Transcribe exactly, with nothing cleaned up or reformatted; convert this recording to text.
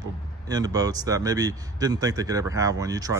Into boats that maybe didn't think they could ever have one. You try.